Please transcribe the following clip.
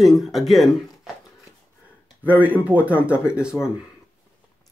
Again, very important topic, this one.